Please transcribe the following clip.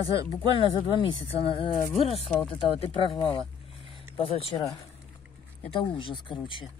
Буквально за 2 месяца она выросла вот это вот и прорвала позавчера. Это ужас, короче.